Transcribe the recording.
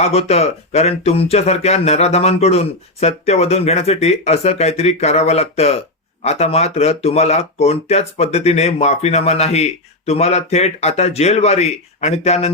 होतं, कारण तुमच्यासारख्या नराधमांकडून सत्य वधून घेण्यासाठी असं काहीतरी करावं लागतं. आता मात्र तुम्हाला कोणत्याच पद्धतीने माफीनामा नाही, तुम्हाला थेट आता जेलवारी आणि त्यानंतर.